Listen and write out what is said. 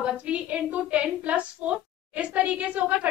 होगा? 3 into 10 plus 4, इस तरीके से होगा।